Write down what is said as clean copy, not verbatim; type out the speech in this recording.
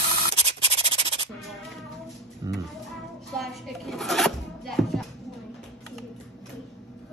Slash it can that.